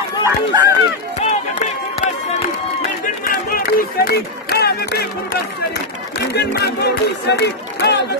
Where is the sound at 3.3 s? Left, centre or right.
Left.